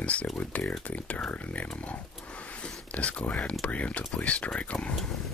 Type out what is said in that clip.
That would dare think to hurt an animal. Just go ahead and preemptively strike them.